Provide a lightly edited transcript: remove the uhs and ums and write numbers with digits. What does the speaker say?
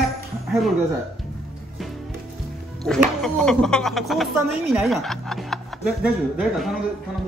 ハイボールください。おお、コースターの意味ないやん。大丈夫？誰か頼んで。